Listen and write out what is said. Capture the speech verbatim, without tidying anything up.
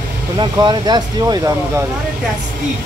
کلا کار دستی اویدم می‌ذاره. کار دستی.